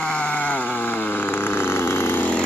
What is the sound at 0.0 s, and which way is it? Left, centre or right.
Sheep, centre.